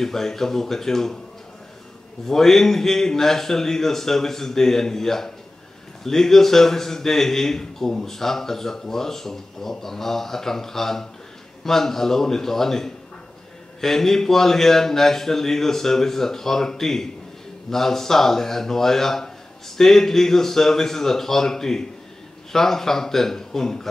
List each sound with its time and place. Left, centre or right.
0.0 s a man's voice: centre
2.2 s a man's voice: centre